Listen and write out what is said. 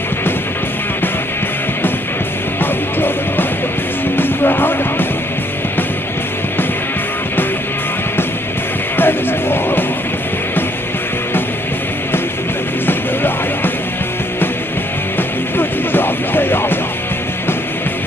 I'll be coming like a beast ground. And it's war. Let me see the light. Bridges of chaos.